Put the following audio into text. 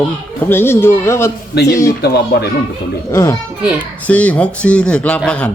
ผมได้ยินอยู่แล้วว่า ได้ยินอยู่แต่ว่าบ่ได้ลงเป็นตัวเลข เออ นี่ 464เลขลับว่าหั่น